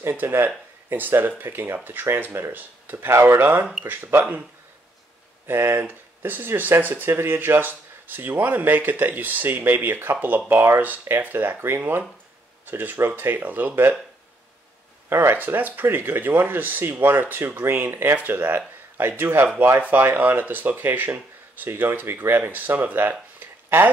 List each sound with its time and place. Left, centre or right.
0.0 s speech: right
5.5 s speech: right
15.0 s speech: right
23.4 s a sound: right